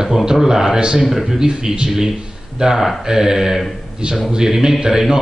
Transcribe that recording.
Controllare, sempre più difficili da diciamo così, rimettere in